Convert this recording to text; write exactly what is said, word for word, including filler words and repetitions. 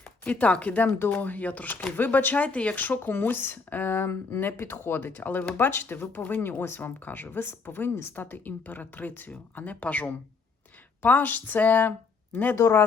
І так, ідемо до. Я трошки вибачайте, якщо комусь е, не підходить. Але ви бачите, ви повинні, ось вам кажу, ви повинні стати імператрицею, а не пажом. Паж — це недораз.